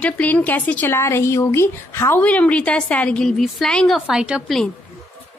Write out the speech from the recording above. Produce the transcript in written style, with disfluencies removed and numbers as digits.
Plane कैसे चला रही होगी? How will Amrita Shergill be flying a fighter plane?